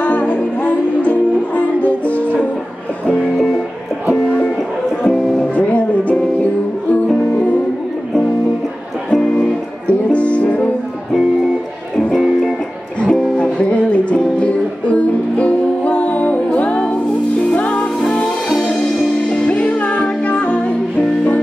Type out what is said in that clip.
Hand in hand, it's true. I really dig you. It's true. I really dig you. Oh, oh, oh, oh. I feel like I'm.